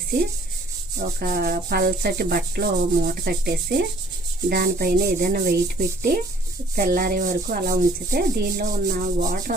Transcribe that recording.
ఒక పల్చటి బట్టలో మూట కట్టేసి దానిపైన ఏదైనా వెయిట్ పెట్టి తెల్లారే వరకు అలా ఉంచితే దీనిలో ఉన్న వాటర్.